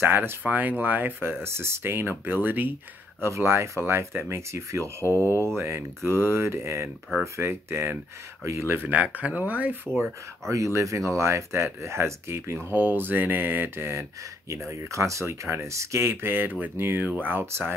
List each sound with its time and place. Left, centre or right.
0.0 s speech: right
1.4 s speech: right
3.2 s speech: right
5.0 s speech: left
5.6 s speech: right
8.8 s speech: right
9.9 s speech: right
14.5 s speech: right